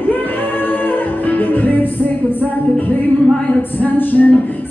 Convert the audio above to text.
Yeah, you keep secrets that could keep my attention.